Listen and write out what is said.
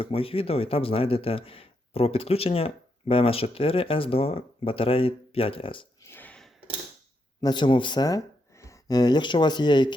Моїх відео і там знайдете про підключення BMS 4S до батареї 5S. На цьому все. Якщо у вас є якісь